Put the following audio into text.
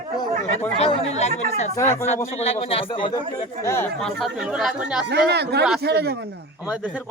5 minute লাগবে না sir, 5-7 minute লাগবে না আসতে। হ্যাঁ, 5-7 মিনিট লাগবে না আসতে। গাড়ি ছেড়ে যাবে না। আমাদের দেশের।